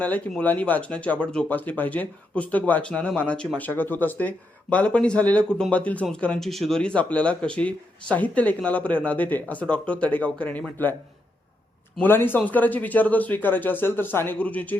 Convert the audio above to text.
म्हणाले की मुलांनी वाचनाची आवड जोपासली पाहिजे. पुस्तक वाचनानं मनाची मशागत होत असते. बालपणी झालेल्या कुटुंबातील संस्कारांची शिदोरीच आपल्याला कशी साहित्य लेखनाला प्रेरणा देते, असं डॉक्टर तडेगावकर यांनी म्हटलंय. मुलांनी संस्काराचे विचार जर स्वीकारायचे असेल तर साने गुरुजींची.